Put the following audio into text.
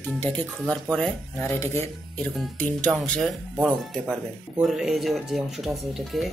তিনটাকে খোলার পরে আপনারা এটাকে এরকম তিনটা অংশে বড় করতে পারবেন। উপরের এই যে অংশটা আছে এটাকে